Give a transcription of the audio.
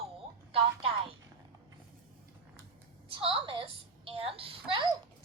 กอไก่ Thomas and Friends.